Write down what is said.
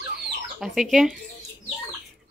Así que.